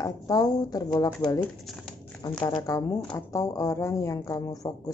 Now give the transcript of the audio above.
Atau terbolak-balik antara kamu atau orang yang kamu fokus.